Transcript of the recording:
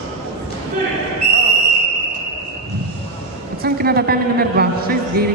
Оценки на татами номер 2. 6-9.